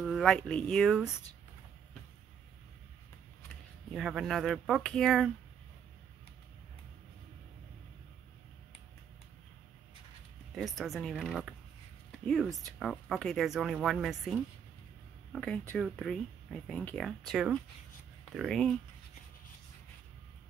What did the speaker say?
Lightly used. You have another book here. This doesn't even look used. Oh, okay, there's only one missing. Okay, 2, 3, I think, yeah. 2, 3.